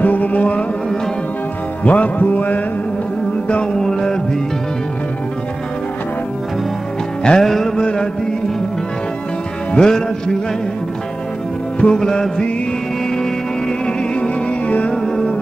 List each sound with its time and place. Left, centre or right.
0.0 s music: left
1.8 s music: left
3.7 s music: centre
7.2 s music: centre
9.7 s music: centre
11.8 s music: centre
14.7 s music: left